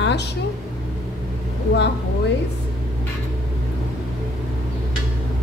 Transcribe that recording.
O arroz.